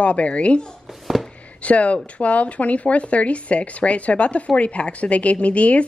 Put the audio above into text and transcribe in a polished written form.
Strawberry. So 12, 24, 36, right? So I bought the 40 pack. So they gave me these.